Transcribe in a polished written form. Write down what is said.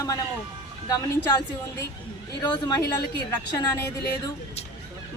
మనము గమనించాల్సి ఉంది. ఈరోజు మహిళలకి రక్షణ అనేది లేదు.